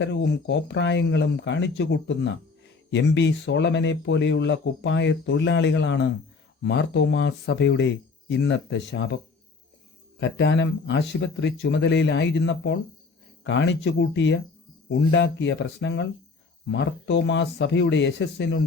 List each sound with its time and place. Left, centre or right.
0.0 s speech: left
10.2 s speech: left